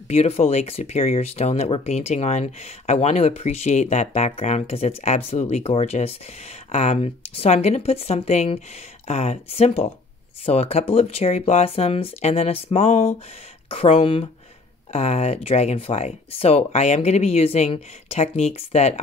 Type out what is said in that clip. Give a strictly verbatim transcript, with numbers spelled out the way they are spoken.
Beautiful Lake Superior stone that we're painting on. I want to appreciate that background because it's absolutely gorgeous. Um, so I'm gonna put something uh, simple. So a couple of cherry blossoms and then a small chrome uh, dragonfly. So I am gonna be using techniques that